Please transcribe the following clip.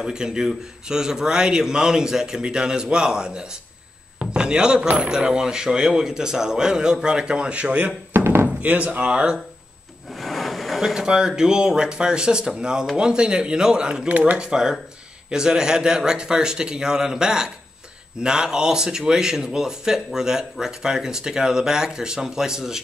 We can do. So there's a variety of mountings that can be done as well on this. Then the other product that I want to show you, we'll get this out of the way. The other product I want to show you is our Quicktifier dual rectifier system. Now the one thing that you note on the dual rectifier is that it had that rectifier sticking out on the back. Not all situations will it fit where that rectifier can stick out of the back. There's some places